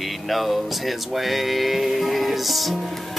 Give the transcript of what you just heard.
He knows his ways.